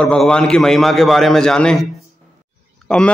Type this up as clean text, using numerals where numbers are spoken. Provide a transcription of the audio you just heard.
और भगवान की महिमा के बारे में जानें। अब मैं।